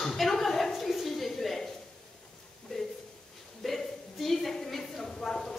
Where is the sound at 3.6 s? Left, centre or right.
Centre.